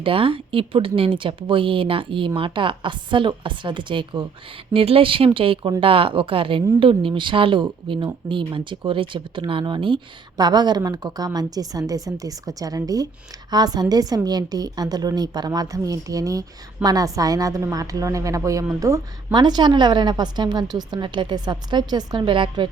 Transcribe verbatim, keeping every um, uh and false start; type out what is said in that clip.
ఇప్పుడు నేను చెప్పబోయే నా ఈ మాట అస్సలు అశ్రద్ధ చేయకు, నిర్లక్ష్యం చేయకుండా ఒక రెండు నిమిషాలు విను, నీ మంచి కోరే చెబుతున్నాను అని బాబాగారు మనకు ఒక మంచి సందేశం తీసుకొచ్చారండి. ఆ సందేశం ఏంటి, అందులోని పరమార్థం ఏంటి అని మన సాయినాథుని మాటల్లోనే వినబోయే ముందు మన ఛానల్ ఎవరైనా ఫస్ట్ టైం కానీ చూస్తున్నట్లయితే సబ్స్క్రైబ్ చేసుకుని బెల్ యాక్టివేట్.